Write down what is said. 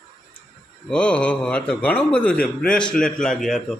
ઓહો, આ તો ઘણું બધું છે. બ્રેસલેટ લાગે આ તો.